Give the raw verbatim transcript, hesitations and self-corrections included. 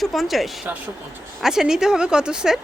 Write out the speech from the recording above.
পঞ্চাশ। চারশো পঞ্চাশ। আচ্ছা, নিতে হবে কত সেট?